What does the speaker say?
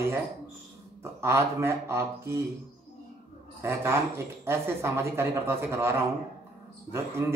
है। तो आज मैं आपकी पहचान एक ऐसे सामाजिक कार्यकर्ता से करवा रहा हूँ जो इन।